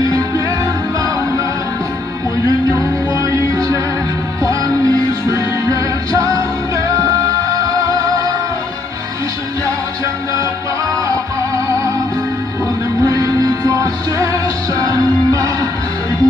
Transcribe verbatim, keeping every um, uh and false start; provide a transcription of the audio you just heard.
变老了，我愿用我一切换你岁月长留。你是要强的爸爸，我能为你做些什么？对不。